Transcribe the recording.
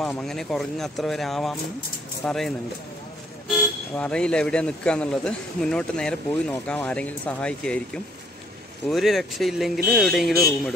അങ്ങനെ കുറഞ്ഞ അത്ര വരെ ആവാമെന്ന് പറയുന്നുണ്ട്. അപ്പോൾ അറിയില്ല എവിടെയാണ് നിൽക്കുക എന്നുള്ളത്. മുന്നോട്ട് നേരെ പോയി നോക്കാം, ആരെങ്കിലും സഹായിക്കുമായിരിക്കും. ഒരു രക്ഷയില്ലെങ്കിൽ എവിടെയെങ്കിലും റൂം എടുക്കും.